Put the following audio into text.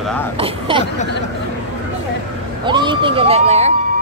What do you think of it, Lair?